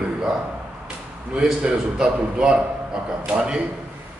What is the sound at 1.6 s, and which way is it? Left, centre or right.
A man's voice, centre.